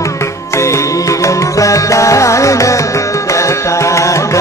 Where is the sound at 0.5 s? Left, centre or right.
Left.